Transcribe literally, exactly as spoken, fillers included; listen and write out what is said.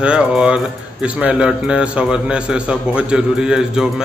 है और इसमें अलर्टनेस, अवेयरनेस ये सब बहुत ज़रूरी है इस जॉब में।